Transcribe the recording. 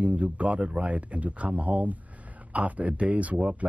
You got it right, and you come home after a day's work.